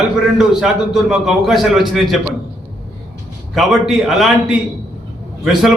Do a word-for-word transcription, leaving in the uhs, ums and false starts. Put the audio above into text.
నలభై రెండు శాతంతో మాకు అవకాశాలు వచ్చినాయని చెప్పండి. కాబట్టి అలాంటి వెసులు.